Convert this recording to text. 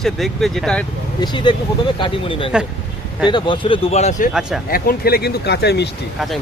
দেখবে যেটা এসেই দেখবে প্রথমে কাটিমন ম্যাঙ্গো। তো এটা বছরে দুবার আসে। আচ্ছা। এখন খেলে কিন্তু কাঁচাই মিষ্টি। কাঁচাই।